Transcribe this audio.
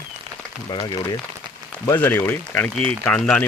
बघा केवढी आहे, बस झाली एवढी, कारण की कांदा आणि.